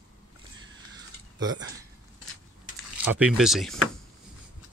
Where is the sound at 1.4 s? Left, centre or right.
Centre.